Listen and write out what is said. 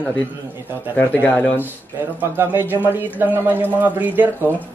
Ito 30 gallons. Pero pagka medyo maliit lang naman yung mga breeder ko,